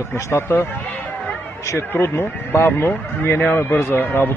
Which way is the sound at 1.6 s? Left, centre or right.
Left.